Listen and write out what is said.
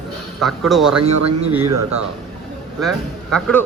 തക്കട് ഉറങ്ങി ഉറങ്ങി വീഴുക കേട്ടോ, അല്ലേ തക്കടു?